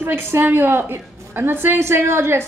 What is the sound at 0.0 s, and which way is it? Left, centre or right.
A woman's voice, right.